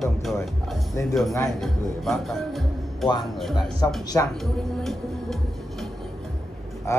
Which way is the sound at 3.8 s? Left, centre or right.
Centre.